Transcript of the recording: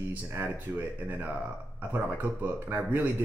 and added to it, and then I put out my cookbook, and I really did.